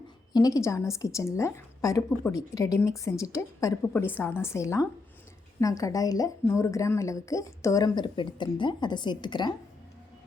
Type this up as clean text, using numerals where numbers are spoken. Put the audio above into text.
இன்றைக்கி ஜானோஸ் கிச்சனில் பருப்பு பொடி ரெடிமிக்ஸ் செஞ்சுட்டு பருப்பு பொடி சாதம் செய்யலாம். நான் கடாயில் 100 கிராம் அளவுக்கு துவரம்பருப்பு எடுத்திருந்தேன், அதை சேர்த்துக்கிறேன்.